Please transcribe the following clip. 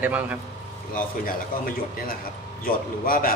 ได้บ้างครับ เราส่วนใหญ่เราก็เอามาหยดเนี่ยแหละครับ หยดหรือว่าแบบ